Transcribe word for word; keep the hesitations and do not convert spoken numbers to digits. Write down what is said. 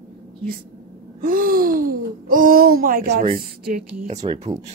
You. Oh my god, That's where he, sticky. That's where he poops.